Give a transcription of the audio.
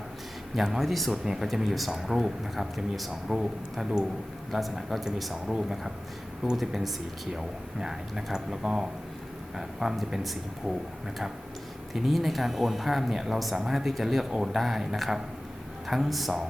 อย่างน้อยที่สุดเนี่ยก็จะมีอยู่ 2 รูปนะครับ จะมี 2 รูป ถ้าดูลักษณะก็จะมี 2 รูปนะครับ รูปที่เป็นสีเขียวหงายนะครับ แล้วก็ ความจะเป็นสีชมพูนะครับ ทีนี้ในการโอนภาพเนี่ยเราสามารถที่จะเลือกโอนได้นะครับ ทั้ง